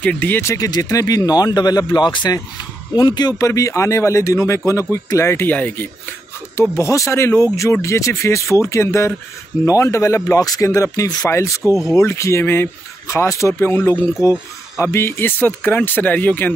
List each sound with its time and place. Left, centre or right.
0.0 s speech: left
0.4 s speech: left
0.7 s speech: left
3.4 s speech: left
5.5 s speech: centre
6.5 s speech: left
13.6 s speech: left